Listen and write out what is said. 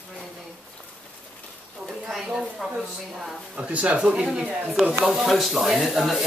Really the kind of problem we have. I was going to say, I thought you've got a long coastline, and